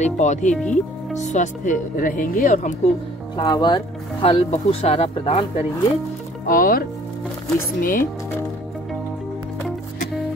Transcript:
पौधे भी स्वस्थ रहेंगे और हमको फ्लावर फल बहुत सारा प्रदान करेंगे। और इसमें।